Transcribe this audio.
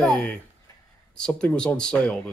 Hey, something was on sale.